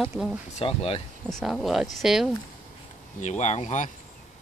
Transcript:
Hết luôn. Sót lại. Sót lại chút xíu. Nhiều quá ăn không hết.